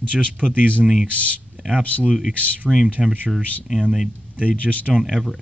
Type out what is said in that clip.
Just put these in the absolute extreme temperatures, and they just don't ever,